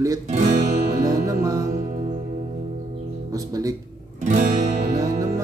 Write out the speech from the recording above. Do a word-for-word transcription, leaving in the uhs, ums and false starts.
Ulit. Wala namang. Tapos balik. Wala namang.